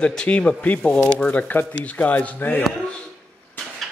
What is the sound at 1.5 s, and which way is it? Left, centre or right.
A woman's voice, left.